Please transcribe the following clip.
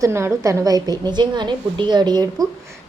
తన వైపే. నిజంగానే బుడ్డిగాడి ఏడుపు.